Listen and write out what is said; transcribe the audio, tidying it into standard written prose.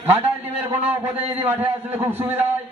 ঘাটাল টিমের কোনো প্রতিনিধি মাঠে আসলে খুব সুবিধা হয়।